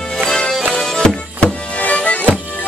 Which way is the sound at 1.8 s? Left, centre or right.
Left.